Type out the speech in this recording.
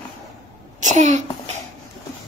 Check.